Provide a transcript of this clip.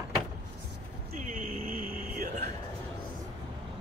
Yeah.